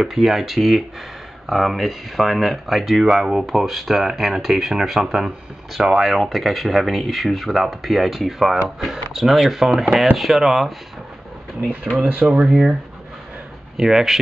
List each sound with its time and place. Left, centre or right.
0.0 s speech: centre
12.2 s speech: right
13.7 s speech: centre